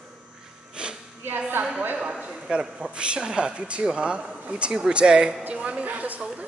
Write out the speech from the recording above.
Yes, that boy watching. I gotta shut up. You too, huh? You too, Brute. Do you want me to just hold it?